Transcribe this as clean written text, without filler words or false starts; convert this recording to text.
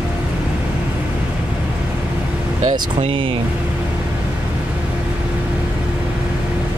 That's clean.